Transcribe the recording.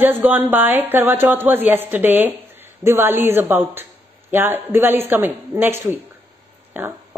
Just gone by. Karwa Chauth was yesterday. Diwali is about. Yeah, Diwali is coming next week. Yeah.